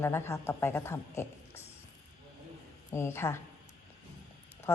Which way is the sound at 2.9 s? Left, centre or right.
Centre.